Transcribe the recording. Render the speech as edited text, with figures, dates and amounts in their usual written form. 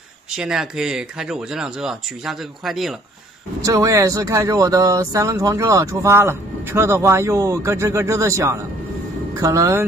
现在可以开着我这辆车取一下这个快递了。这回也是开着我的三轮床车出发了，车的话又咯吱咯吱的响了，可能。